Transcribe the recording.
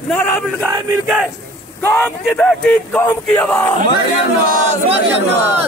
नारा लगाए मिलके, कौम की बेटी कौम की आवाज, मरियम नवाज, मरियम नवाज।